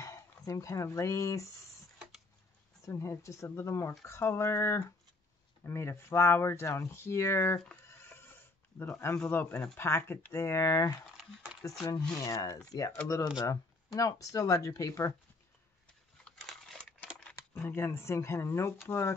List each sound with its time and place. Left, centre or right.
0.0 s speech: left
2.8 s speech: left
7.5 s speech: centre
7.8 s bleat: left
9.3 s speech: left
12.2 s speech: left
16.3 s a sound: centre
17.2 s computer keyboard: centre
17.6 s speech: left